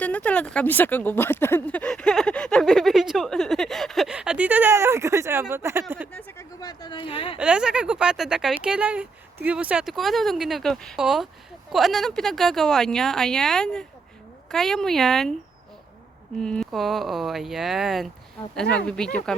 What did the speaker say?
Dito na talaga kami sa kagubatan. Nagbibideo ulit. At dito na naman kami sa kagubatan. Nasa kagubatan na nga. Nasa kagubatan na kami. Kailangan, tignan mo sa ate kung ano nang ginagawa ko. Kung ano nang pinaggagawa niya. Ayan. Kaya mo yan. Oo, oh, ayan. Tapos magbibideo kami.